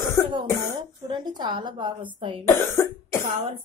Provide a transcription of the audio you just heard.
ఉన్నాయో చూడండి, చాలా బాగా వస్తాయి ఇవి. కావాల్సిన.